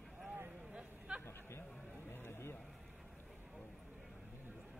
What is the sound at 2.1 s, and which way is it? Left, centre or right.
Vehicle, left.